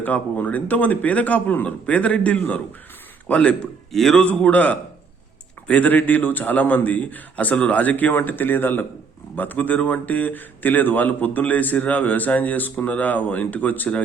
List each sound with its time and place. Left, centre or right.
0.0 s a man's voice: left
3.9 s speech: centre
4.2 s a man's voice: left